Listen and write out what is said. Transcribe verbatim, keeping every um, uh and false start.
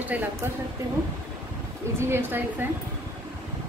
Style आप कर सकते हो, easy hair styles हैं।